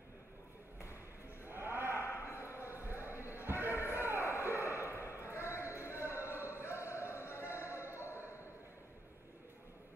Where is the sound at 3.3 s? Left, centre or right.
Right.